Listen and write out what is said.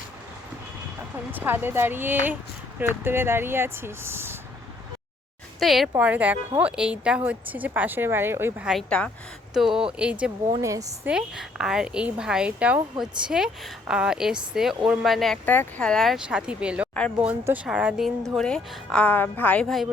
এখন ছাদে দাঁড়িয়ে রোদ্দুরে দাঁড়িয়ে আছিস। তো এরপরে দেখো এইটা হচ্ছে যে পাশের বাড়ির ওই ভাইটা, তো এই যে বোন এসছে আর এই ভাইটাও হচ্ছে এসছে, ওর মানে একটা খেলার সাথী পেলো। আর বোন তো সারাদিন ধরে ভাই ভাই।